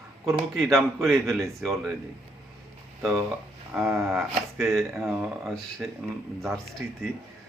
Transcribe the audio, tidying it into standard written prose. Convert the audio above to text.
করবো কি, এটা আমি করেই ফেলেছি অলরেডি। তো আজকে যার স্মৃতি।